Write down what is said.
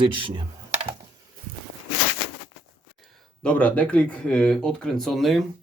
Fizycznie. Dobra, deklik odkręcony.